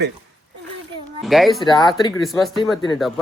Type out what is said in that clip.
Guys, രാത്രി Christmas team എത്തിട്ടോ.